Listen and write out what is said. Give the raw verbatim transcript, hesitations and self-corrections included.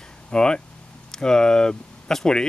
All right, uh, that's what it